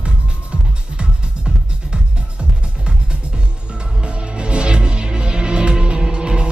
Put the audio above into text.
(no speech)